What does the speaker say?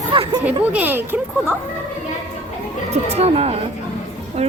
제복에 캠코더? 좋잖아.